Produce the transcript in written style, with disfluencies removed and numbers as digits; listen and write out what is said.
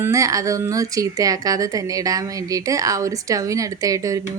അതൊന്ന് ചീത്തയാക്കാതെ തന്നെ ഇടാൻ വേണ്ടിയിട്ട് ആ ഒരു സ്റ്റവിനടുത്തായിട്ട് ഒരു ന്യൂസ്.